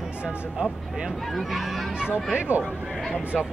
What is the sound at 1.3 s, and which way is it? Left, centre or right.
Speech, centre.